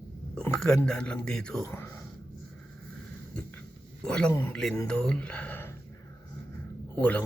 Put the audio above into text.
Ang kagandahan lang dito, walang lindol, walang